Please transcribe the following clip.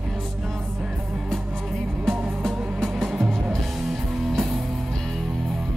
It's nothing. Just keep one foot in the dirt.